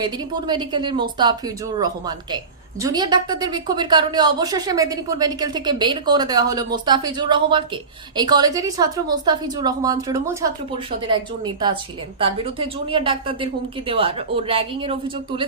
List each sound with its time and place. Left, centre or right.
0.0 s a woman's voice: centre